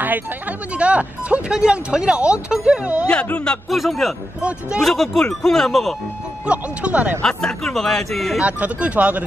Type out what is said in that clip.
저희 할머니가 송편이랑 전이랑 엄청 좋아요. 야, 그럼 나 꿀 송편. 진짜요? 무조건 꿀. 콩은 안 먹어. 꿀 엄청 많아요. 아싸, 꿀 먹어야지. 아, 저도 꿀 좋아하거든요.